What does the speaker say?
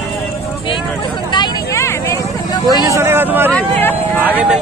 मेरी तो कोई सुनता ही नहीं है, मेरी सुन लो कोई नहीं सुनेगा तुम्हारी। आगे।